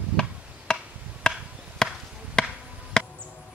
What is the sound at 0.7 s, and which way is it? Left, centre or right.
Chop, centre.